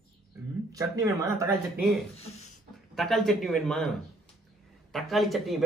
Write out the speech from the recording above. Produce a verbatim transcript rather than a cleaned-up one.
சட்னி வேணுமா? தக்காளி சட்னி, தக்காளி சட்னி வேணுமா? தக்காளி சட்னி.